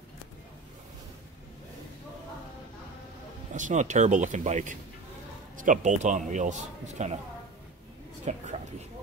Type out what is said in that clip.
That's not a terrible looking bike. It's got bolt-on wheels. It's kind of crappy.